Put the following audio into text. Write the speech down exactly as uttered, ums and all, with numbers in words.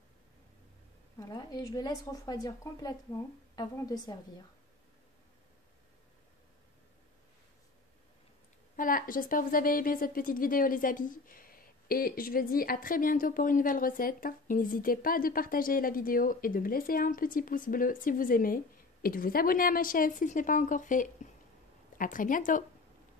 Voilà, et je le laisse refroidir complètement avant de servir. Voilà, j'espère que vous avez aimé cette petite vidéo les amis. Et je vous dis à très bientôt pour une nouvelle recette. Et n'hésitez pas de partager la vidéo et de me laisser un petit pouce bleu si vous aimez. Et de vous abonner à ma chaîne si ce n'est pas encore fait. À très bientôt.